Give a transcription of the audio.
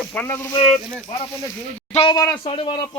50 रुपये, 12 50, 12, 12.5.